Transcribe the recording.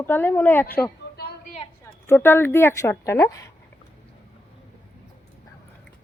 টোটালে মনে হয় 100, টোটাল দিয়ে 108টা না?